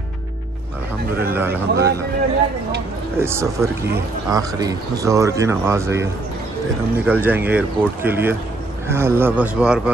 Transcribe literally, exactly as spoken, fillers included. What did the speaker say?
अल्हम्दुलिल्लाह अल्हम्दुलिल्लाह। इस सफ़र की आखिरी ज़ोहर की नमाज़ है ये, फिर हम निकल जाएंगे एयरपोर्ट के लिए। अल्लाह बस बार बार।